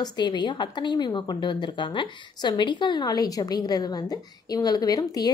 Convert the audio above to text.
தேவையோ அத்தனையும் இவங்க கொண்டு வந்திருக்காங்க. So medical knowledge அப்படிங்கிறது வந்து இவங்களுக்கு வெறும்